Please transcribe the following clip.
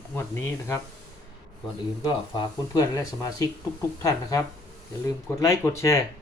งวดนี้นะครับ ก่อนอื่นก็ฝากเพื่อนๆและสมาชิกทุก ๆ ท่านนะครับ อย่าลืมกดไลค์กดแชร์